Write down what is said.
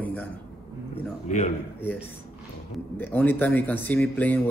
In Ghana. Really? Yes. The only time you can see me playing.